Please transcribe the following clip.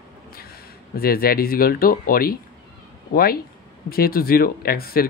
যে Z is equal to ori Y, যেহেতু zero এক্সের।